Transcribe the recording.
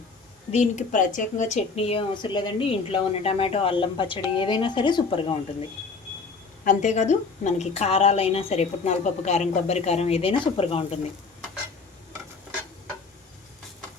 దీనికి ప్రత్యేకంగా చట్నీ ఏం అవసరం లేదండి. ఇంట్లో ఉన్న టమాటో అల్లం పచ్చడి ఏదైనా సరే సూపర్గా ఉంటుంది. అంతేకాదు మనకి కారాలైనా సరే పుట్నాల పప్పు కారం, కొబ్బరి కారం ఏదైనా సూపర్గా ఉంటుంది.